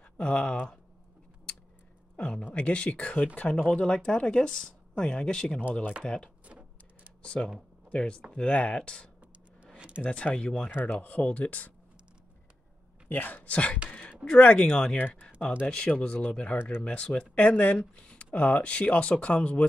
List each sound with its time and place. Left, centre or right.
0.2 s speech: left
2.4 s speech: left
9.8 s a sound: right
10.0 s speech: left
13.1 s speech: left